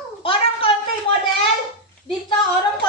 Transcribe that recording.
Orang country model. Dito, orang.